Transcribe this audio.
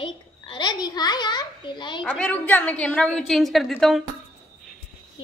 अरे दिखा यार। अबे रुक जा, मैं camera view change कर देता हूँ।